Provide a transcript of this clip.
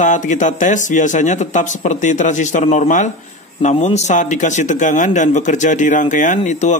Saat kita tes biasanya tetap seperti transistor normal, namun saat dikasih tegangan dan bekerja di rangkaian itu